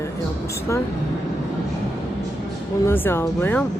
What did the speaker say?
Yapmışlar. Bu Nazi albayan.